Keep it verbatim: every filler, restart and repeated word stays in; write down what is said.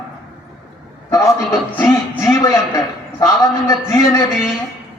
తర్వాత ఇంకో G GY అంటాడు. సాధారణంగా జీ అనేది.